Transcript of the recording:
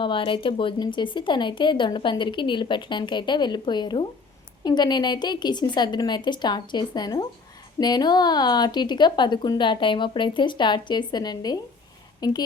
వారైతే భోజనం చేసి తనైతే దొండపందిరికి నీళ్ళు పెట్టడానికి అయితే వెళ్ళిపోయారు. ఇంకా నేనైతే కిచెన్ సర్దడం అయితే స్టార్ట్ చేశాను. నేను అటు ఇటుగా 11 ఆ టైం అప్పుడైతే స్టార్ట్ చేశానండి. ఇంక.